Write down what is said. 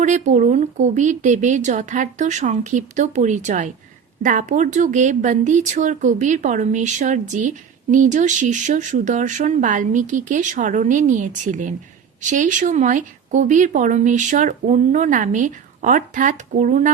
করে পড়ুন কবীর দেবের যথার্থ সংক্ষিপ্ত পরিচয়। দ্বাপর যুগে বন্দিছোর কবীর পরমেশ্বরজি নিজ শিষ্য সুদর্শন বাল্মীকিকে স্মরণে নিয়েছিলেন। সেই সময় কবীর পরমেশ্বর অন্য নামে অর্থাৎ করুণা।